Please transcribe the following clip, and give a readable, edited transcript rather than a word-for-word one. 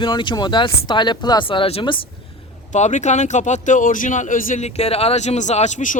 2012 model Style Plus aracımız. Fabrikanın kapattığı orijinal özellikleri aracımızı açmış.